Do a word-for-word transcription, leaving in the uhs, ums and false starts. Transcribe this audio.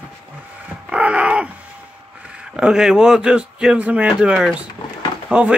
I don't know. Okay, we'll just give him some antivirus. Hopefully.